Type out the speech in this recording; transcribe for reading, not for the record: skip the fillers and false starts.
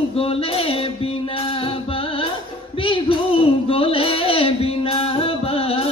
গলে বিনা বা, বিহু গলে বিনা বা।